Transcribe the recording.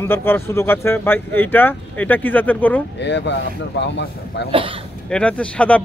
দর করার সুযোগ আছে। ভাই এইটা কি জাতের গরু? আপনার বাহমা। এটা হচ্ছে সাদা।